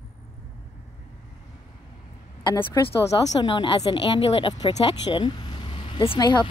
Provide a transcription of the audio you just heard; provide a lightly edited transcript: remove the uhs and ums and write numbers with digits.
And this crystal is also known as an amulet of protection. This may help